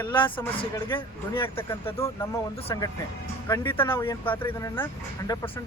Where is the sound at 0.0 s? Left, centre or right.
Centre.